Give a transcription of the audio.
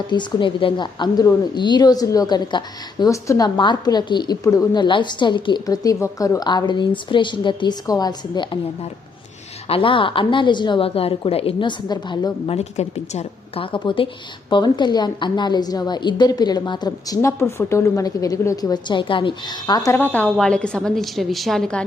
తీసుకునే విధంగా, అందులోనూ ఈ రోజుల్లో కనుక వస్తున్న మార్పులకి, ఇప్పుడు ఉన్న లైఫ్ స్టైల్కి ప్రతి ఒక్కరూ ఆవిడని ఇన్స్పిరేషన్గా తీసుకోవాల్సిందే అని అన్నారు. అలా అన్నా లెజినోవా గారు కూడా ఎన్నో సందర్భాల్లో మనకి కనిపించారు. కాకపోతే పవన్ కళ్యాణ్, అన్నా లెజినోవా ఇద్దరు పిల్లలు మాత్రం చిన్నప్పుడు ఫోటోలు మనకి వెలుగులోకి వచ్చాయి. కానీ ఆ తర్వాత వాళ్ళకి సంబంధించిన విషయాలు కానీ